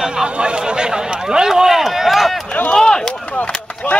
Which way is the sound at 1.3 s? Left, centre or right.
Centre.